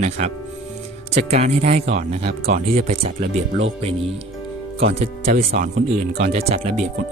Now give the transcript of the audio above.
นะครับ จัดการให้ได้ก่อนนะครับ ก่อนที่จะไปจัดระเบียบโลกใบนี้ ก่อนจะไปสอนคนอื่น ก่อนจะจัดระเบียบคน